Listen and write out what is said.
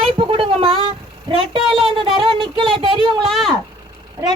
வாய்ப்பு கொடுங்கம்மா. ரெட்டையில இந்த தடவை நிக்கல தெரியுங்களா?